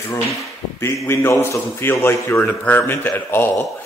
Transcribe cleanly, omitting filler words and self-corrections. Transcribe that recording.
Big windows, doesn't feel like you're in an apartment at all.